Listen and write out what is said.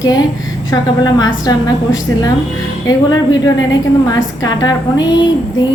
সকালবেলা মাছ রান্না করছিলাম, এগুলোর ভিডিও নেনে, কিন্তু মাছ কাটার অনেক দিন।